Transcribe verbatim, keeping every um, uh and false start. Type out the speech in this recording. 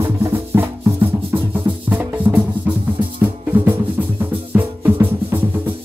(no speech)